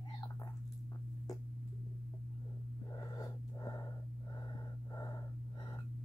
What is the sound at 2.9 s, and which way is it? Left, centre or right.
Breathing, centre.